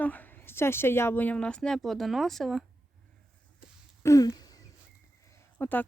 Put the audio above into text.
Ця ще яблуня в нас не плодоносила. Отак.